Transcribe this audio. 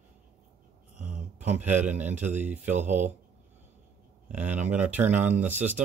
pump head and into the fill hole. And I'm going to turn on the system.